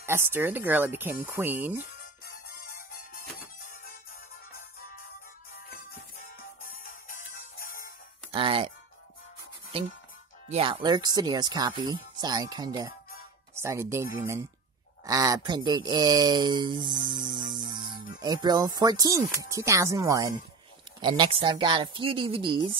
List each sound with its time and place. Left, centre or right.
0.0 s speech: centre
2.5 s music: left
6.6 s music: left
8.3 s speech: centre
10.5 s speech: right